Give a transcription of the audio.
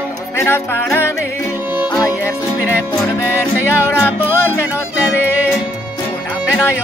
Dos penas para mí. Ayer suspiré por verte y ahora porque no te vi. Una pena.